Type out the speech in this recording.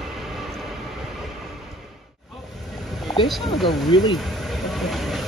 They sound like a really.